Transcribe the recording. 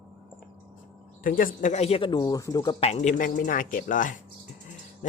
ถึงจะแล้วก็ไอ้เหี้ยก็ดูกระแป๋งดิแม่งไม่น่าเก็บเลย